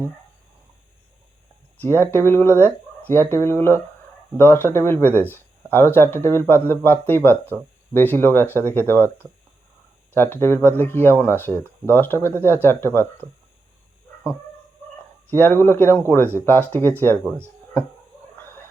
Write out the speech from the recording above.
Chair টেবিলগুলো দেখ, chair টেবিলগুলো 10টা table পেতেছে, আরও 4টে টেবিল পাতলে পাততেই পারতো, বেশি লোক একসাথে খেতে পারতো। 4টে টেবিল পাতলে কী এমন আসে যেত, 10টা পেতেছে আর 4টে পাততো। চেয়ারগুলো কীরকম করেছে, প্লাস্টিকের চেয়ার করেছে।